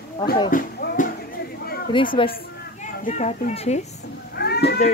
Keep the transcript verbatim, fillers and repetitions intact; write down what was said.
Okay. This was the cottages. There.